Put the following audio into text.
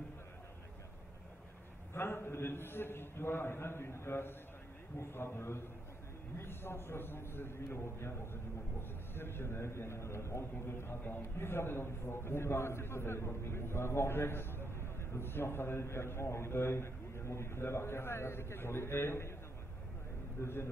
20 de 17 victoires et 21 places pour Frappeuse. 876 000 euros de gains pour cette double course exceptionnelle, gagnant de la grande course de printemps du Ferdinand Dufort, groupe 1, juste à l'époque des groupes 1, Morgex, aussi en fin d'année de 4 ans à Auteuil, également du prix de la Barcasse, là c'était sur les haies. Deuxième.